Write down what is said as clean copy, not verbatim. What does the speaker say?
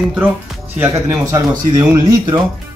Sí, acá tenemos algo así de un litro.